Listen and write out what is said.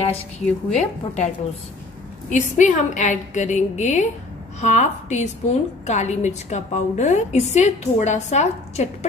Mash किए हुए potatoes. इसमें हम ऐड करेंगे हाफ टी स्पून काली मिर्च का पाउडर। इससे थोड़ा सा चटपट।